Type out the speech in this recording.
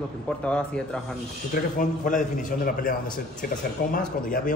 Lo que importa, ahora sigue trabajando. ¿Tú crees que fue la definición de la pelea donde se te acercó más cuando ya veo?